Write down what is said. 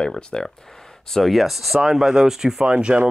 Favorites there. So yes, signed by those two fine gentlemen.